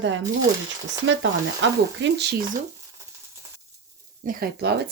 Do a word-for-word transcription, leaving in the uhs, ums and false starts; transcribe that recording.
Даємо ложечку сметани або крем-чізу. Нехай плавиться.